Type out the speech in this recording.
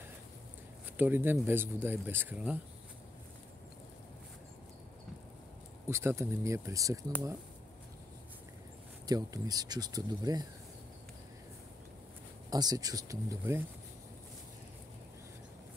Втори ден без вода и без храна. Устата не ми е пресъхнала. Тялото ми се чувства добре. Аз се чувствам добре.